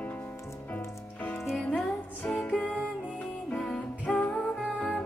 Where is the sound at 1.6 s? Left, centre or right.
Centre.